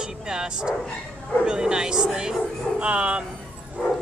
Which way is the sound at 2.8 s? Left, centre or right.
Right.